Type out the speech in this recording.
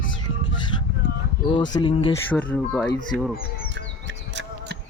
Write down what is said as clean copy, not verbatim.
ಓ ಲಿಂಗೇಶ್ವರರು guys ಇವರು.